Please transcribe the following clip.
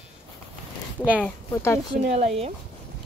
De, uitați. Pune la ei.